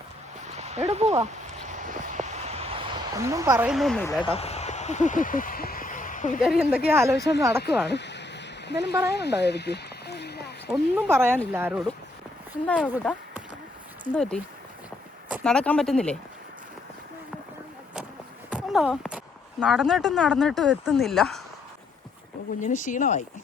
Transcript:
എവിടെ പോവാ? ഒന്നും പറയുന്നൊന്നുമില്ല കേട്ടോ. പുള്ളിക്കാരി എന്തൊക്കെയാ ആലോചിച്ചുകൊണ്ട് നടക്കുവാണ്. എന്തായാലും പറയാനുണ്ടോ എനിക്ക്? ഒന്നും പറയാനില്ല ആരോടും. എന്തായോ കൂട്ടാ, എന്ത് പറ്റി? നടക്കാൻ പറ്റുന്നില്ലേ? ഉണ്ടോ? നടന്നിട്ടും നടന്നിട്ടും എത്തുന്നില്ല. കുഞ്ഞിന് ക്ഷീണമായി.